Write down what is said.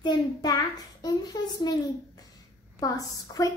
Then back in his minibus, quick.